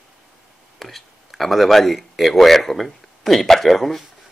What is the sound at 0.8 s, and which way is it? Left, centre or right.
Speech, centre.